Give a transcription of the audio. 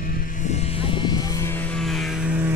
(no speech)